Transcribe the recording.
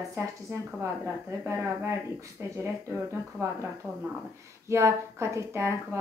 8-in kvadratı bərabərdir x üstəgələk 4-ün kvadratı olmalıdır. Ya katetlərin kvadratı.